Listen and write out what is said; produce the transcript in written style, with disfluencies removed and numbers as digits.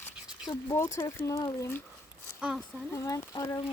Şu bol tarafından alayım. Al sana. Hemen arama.